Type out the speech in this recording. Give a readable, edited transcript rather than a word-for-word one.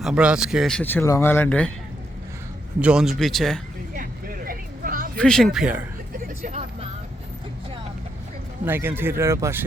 আমরা আজকে এসেছি লং আইল্যান্ডে জোন্স বিচে ফিশিং পিয়ার, নাইকেন থিয়েটারের পাশে।